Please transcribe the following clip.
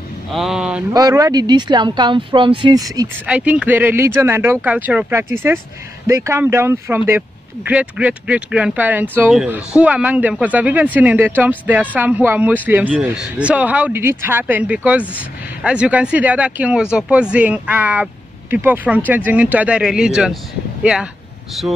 No. Or where did Islam come from? Since it's, I think the religion and all cultural practices, they come down from the great, great, great grandparents. So yes. Who among them? Because I've even seen in the tombs there are some who are Muslims. Yes. So how did it happen? Because as you can see, the other king was opposing people from changing into other religions. Yes. Yeah. So.